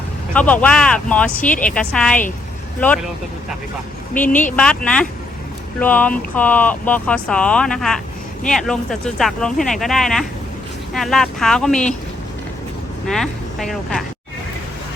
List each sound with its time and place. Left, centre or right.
0.3 s speech: centre
1.5 s a woman's voice: left
1.7 s speech: centre
4.2 s speech: centre
13.1 s speech: centre